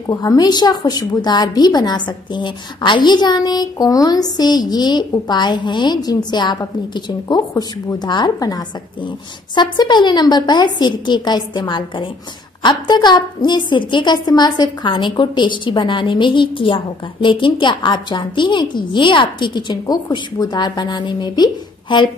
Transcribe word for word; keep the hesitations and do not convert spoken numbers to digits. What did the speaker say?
को हमेशा खुशबूदार भी बना सकती हैं। आइए जानें कौन से ये उपाय हैं जिनसे आप अपने किचन को खुशबूदार बना सकती हैं। सबसे पहले नंबर पर है सिरके का इस्तेमाल करें। अब तक आपने सिरके का इस्तेमाल सिर्फ खाने को टेस्टी बनाने में ही किया होगा, लेकिन क्या आप जानती हैं कि ये आपकी किचन को खुशबूदार बनाने में भी हेल्प।